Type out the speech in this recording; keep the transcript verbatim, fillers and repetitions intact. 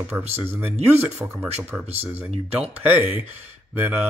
purposes and then use it for commercial purposes and you don't pay, then uh,